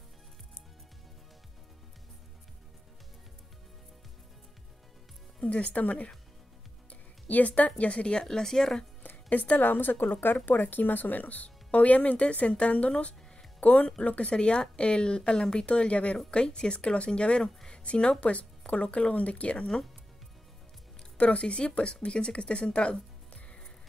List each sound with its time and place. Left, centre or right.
5.4 s speech: left
8.2 s speech: centre
9.0 s music: left
9.5 s a woman's voice: left
21.2 s speech: left